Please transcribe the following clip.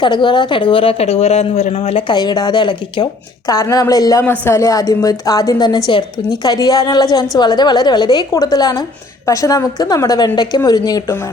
കടുകുറ കടുകുറ കടുകുറ എന്ന് പറയണ പോലെ കൈവിടാതെ ഇളക്കിക്കോ. കാരണം നമ്മളെല്ലാ മസാലയും ആദ്യം തന്നെ ചേർത്തു. ഇനി കരിയാനുള്ള ചാൻസ് വളരെ വളരെ വളരെ കൂടുതലാണ്. പക്ഷെ നമുക്ക് നമ്മുടെ വെണ്ടയ്ക്ക മുരിഞ്ഞ് കിട്ടും വേണം.